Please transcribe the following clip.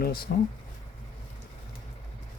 눌러서.